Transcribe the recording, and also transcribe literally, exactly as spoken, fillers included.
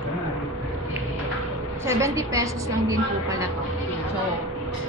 seventy pesos lang din po pala to. So,